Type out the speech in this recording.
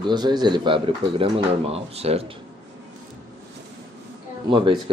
Duas vezes ele vai abrir o programa normal, certo? Uma vez que